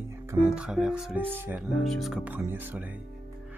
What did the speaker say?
Comme on traverse les ciels jusqu'au premier soleil.